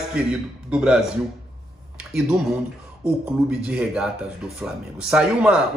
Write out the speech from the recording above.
Querido do Brasil e do mundo, o Clube de Regatas do Flamengo. Saiu uma